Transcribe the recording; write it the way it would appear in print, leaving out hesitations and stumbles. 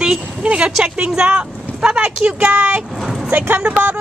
I'm gonna go check things out. Bye-bye, cute guy. Say come to Baldwin.